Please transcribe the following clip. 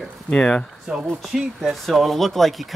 Yeah. So we'll cheat this so it'll look like he